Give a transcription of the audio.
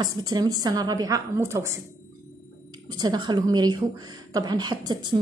خاص بالتلاميذ السنة الرابعة متوسط. أستاذة نخلوهم يريحوا طبعا حتى.